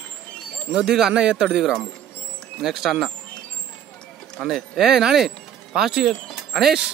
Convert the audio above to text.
నువ్వు దిగు, అన్న చేస్తాడు, దిగు రాము. నెక్స్ట్ అన్న అన్నయ్య. ఏ నాని ఫాస్ట్ అనేష్.